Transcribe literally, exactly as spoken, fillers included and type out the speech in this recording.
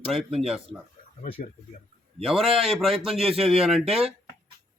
ప్రయత్నం చేస్తున్నారు. ఎవరే ఈ ప్రయత్నం చేసేది అని అంటే?